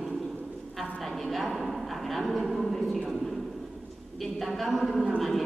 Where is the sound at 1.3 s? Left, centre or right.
Centre.